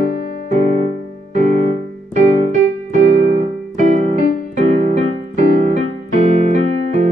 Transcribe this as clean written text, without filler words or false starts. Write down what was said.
(no speech)